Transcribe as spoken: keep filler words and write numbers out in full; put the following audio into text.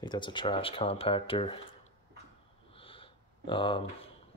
think that's a trash compactor. Um,